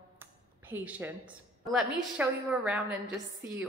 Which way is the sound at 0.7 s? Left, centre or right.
Centre.